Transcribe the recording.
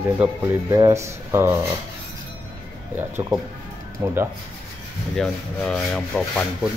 Jadi untuk polybase ya cukup mudah. Jadi yang propan pun